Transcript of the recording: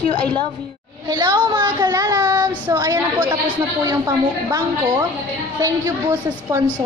You, I love you. Hello mga kalalabs! So ayan na po, tapos na po yung pamukbang ko. Thank you po sa sponsor.